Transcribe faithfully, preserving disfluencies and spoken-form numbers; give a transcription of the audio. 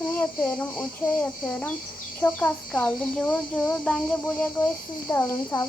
Yapıyorum, uçağı yapıyorum. Çok az kaldı. Cıvıl cıvıl. Bence bu Lego'yu siz de alın.